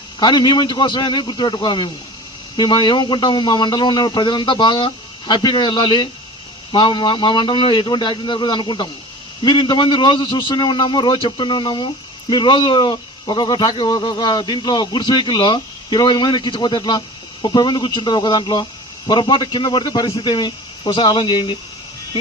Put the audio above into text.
కానీ మీ మంచి కోసమే అని గుర్తుపెట్టుకోవాలి. మేము ఏమనుకుంటాము, మా మండలంలో ఉన్న ప్రజలంతా బాగా హ్యాపీగా వెళ్ళాలి, మా మా మండలంలో ఎటువంటి యాక్సిడెంట్ జరగకూడదు అనుకుంటాము. మీరు ఇంతమంది రోజు చూస్తూనే ఉన్నాము, రోజు చెప్తూనే ఉన్నాము. మీరు రోజు ఒక్కొక్క దీంట్లో గుడ్స్ వెహికల్లో 25 మందిని ఎక్కించకపోతే ఎట్లా? 30 మంది కూర్చుంటారు ఒక దాంట్లో. పొరపాటు కింద పడితే పరిస్థితి ఏమి? ఒకసారి ఆలోచన చేయండి.